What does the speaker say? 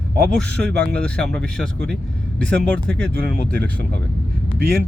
অবশ্যই বাংলাদেশে আমরা বিশ্বাস করি ডিসেম্বর থেকে জুনের মধ্যে ইলেকশন হবে। বিএনপি।